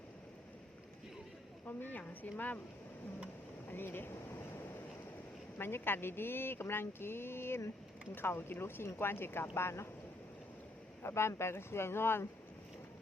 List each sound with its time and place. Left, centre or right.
1.6 s speech: left
3.7 s speech: left
5.5 s speech: left
11.0 s speech: left